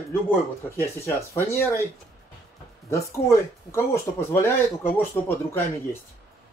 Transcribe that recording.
Любой, вот как я сейчас, фанерой, доской, у кого что позволяет, у кого что под руками есть.